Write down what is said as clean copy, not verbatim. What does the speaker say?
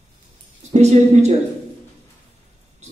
Special features.